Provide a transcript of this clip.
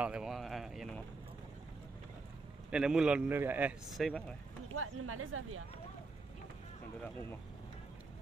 လဲမး ယမး န့ၣ်မုၢ်လီၤနၢဘၣ် အဲ စ့ဘၣ်ဝဲ နမၤလၢစၢ်ဖံဧါ. မး.